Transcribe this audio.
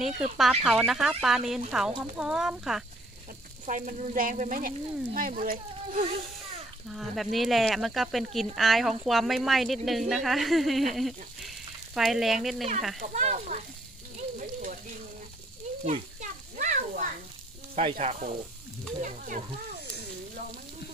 นี่คือปลาเผานะคะ ปลานิลเผาหอมๆค่ะ ไฟมันรุนแรงไปไหมเนี่ยไหม้หมดเลย แบบนี้แหละมันก็เป็นกลิ่นอายของความไม่ไหม้นิดนึงนะคะ ไฟแรงนิดนึงค่ะ อุ้ย ไส้ชาโค